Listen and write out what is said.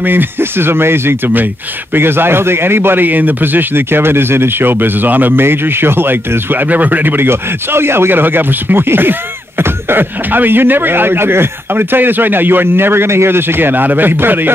Mean, this is amazing to me because I don't think anybody in the position that Kevin is in show business on a major show like this, I've never heard anybody go, so yeah, we got to hook up for some weed. I mean, you're never, I'm going to tell you this right now. You are never going to hear this again out of anybody.